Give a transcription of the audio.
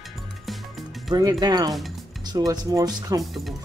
Bring it down to what's most comfortable.